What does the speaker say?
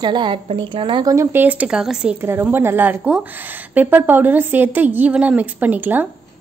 நல்லா ஆட் பண்ணிக்கலாம். நான் கொஞ்சம் டேஸ்ட்டுக்காக சேர்க்குறேன், ரொம்ப நல்லாயிருக்கும். பெப்பர் பவுடரும் சேர்த்து ஈவனாக மிக்ஸ் பண்ணிக்கலாம்.